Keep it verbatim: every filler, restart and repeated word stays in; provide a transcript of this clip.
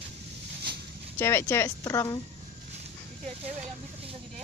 Cewek-cewek strong. Cewek-cewek yang bisa tinggal di desa.